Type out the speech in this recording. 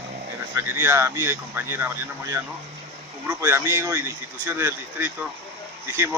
De nuestra querida amiga y compañera Mariana Moyano, un grupo de amigos y de instituciones del distrito dijimos: